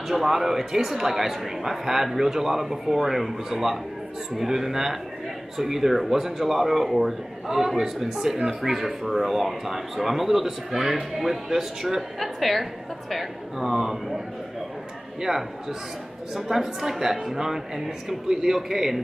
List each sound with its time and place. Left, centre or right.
0.1 s a man's voice: centre
16.3 s speech: centre